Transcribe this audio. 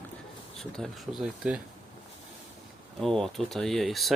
Сюди, якщо зайти. О, тут є і.